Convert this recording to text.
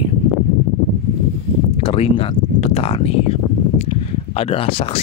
Keringat petani adalah saksi.